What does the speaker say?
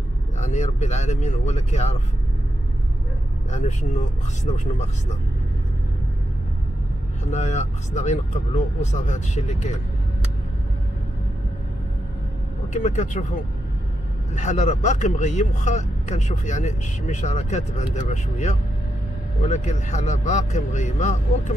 يعني ربي العالمين هو اللي كيعرف يعني شنو خصنا وشنو ما خصنا. حنايا خصنا غير نقبلوا وصافي، هادشي اللي كاين. وكما كتشوفوا الحالة راه باقي مغيم، واخا كنشوف يعني الشميشه راه كتبان دابا شوية، ولكن الحالة باقي مغيمه.